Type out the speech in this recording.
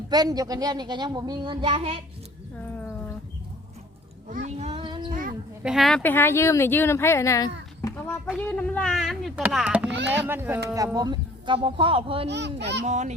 เป็นอยู่กันเดียวนี่ก็ยังบ่มีเงินยาเฮ็ด เออ บ่มีเงิน ไปหายืมนี่ยืมน้ำไผ่เหรอนาง ก็ว่าไปยืมน้ำร้านอยู่ตลาดนี่แหละมันเพิ่นก็บ่พ่อเพิ่นแต่หมอนี่